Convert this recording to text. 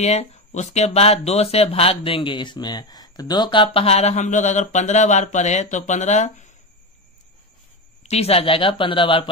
उसके बाद 2 से भाग देंगे इसमें, तो 2 का पहाड़ा हम लोग अगर 15 बार पढ़े तो 15 30 आ जाएगा, 15 बार।